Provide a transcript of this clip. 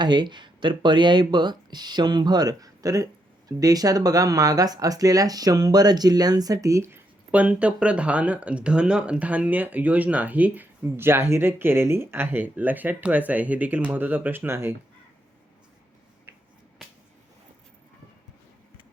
आहे? तर पर्याय ब 100. तर देशात बघा मागास असलेल्या 100 जिल्ह्यांसाठी पंतप्रधान धनधान्य योजना ही जाहीर केलेली आहे. लक्षात ठेवायचं आहे, हे देखील महत्त्वाचा प्रश्न आहे.